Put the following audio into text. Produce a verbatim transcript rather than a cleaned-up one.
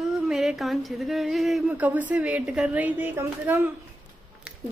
मेरे कान छिद गए, मैं कब से वेट कर रही थी, कम से कम।